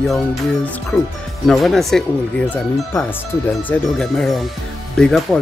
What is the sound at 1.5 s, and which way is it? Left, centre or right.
Speech, centre.